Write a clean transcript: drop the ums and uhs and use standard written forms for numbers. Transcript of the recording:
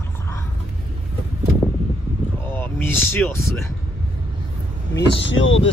ああ、未使用っすね。未使用で。